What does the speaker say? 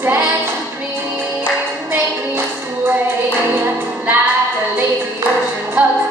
Dance with me, make me sway like a lazy ocean hugs.